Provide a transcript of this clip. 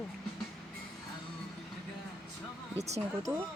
이 친구도.